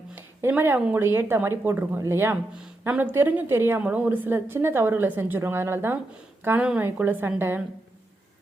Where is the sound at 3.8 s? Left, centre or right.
Right.